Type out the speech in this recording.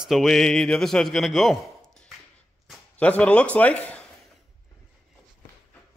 The way the other side's gonna go. So that's what it looks like.